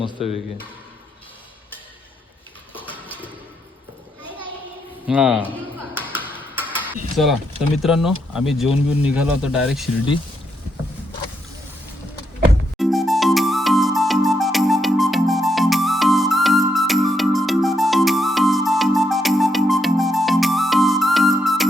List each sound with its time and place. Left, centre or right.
0.0 s speech: left
2.8 s a sound: centre
5.0 s speech: centre
6.1 s music: centre
6.9 s speech: centre
12.7 s music: centre